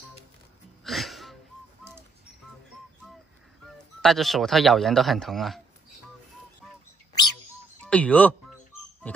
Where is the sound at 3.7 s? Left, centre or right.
Centre.